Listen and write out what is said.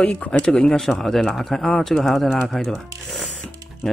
一口，哎，这个应该是还要再拉开啊，这个还要再拉开，对吧？